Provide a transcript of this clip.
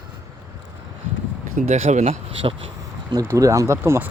দেখাবে না, সব অনেক দূরে, আন্দার তো মাছ।